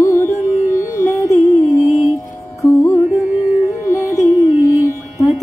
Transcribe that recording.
కూడున్నది కూడున్నది.